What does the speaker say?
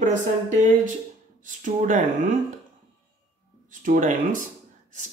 Percentage students.